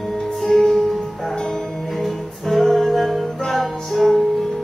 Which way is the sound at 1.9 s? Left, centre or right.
Centre.